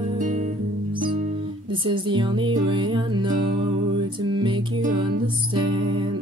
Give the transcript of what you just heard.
This is the only way I know to make you understand.